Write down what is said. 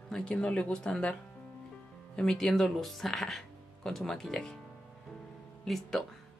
A quien no le gusta andar emitiendo luz con su maquillaje. Listo.